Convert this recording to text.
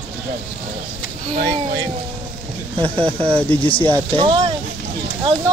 Did you see ate? No. Oh, no.